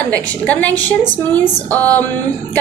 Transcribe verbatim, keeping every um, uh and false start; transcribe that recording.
Convection. Convections means um,